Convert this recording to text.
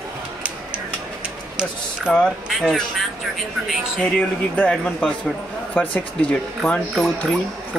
First star hash. Here you will give the admin password for 6 digit 1 2 3 4.